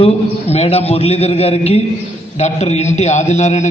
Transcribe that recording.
Madam Muralidhar గారికి, doctor ఇంటి ఆదినారాయణ.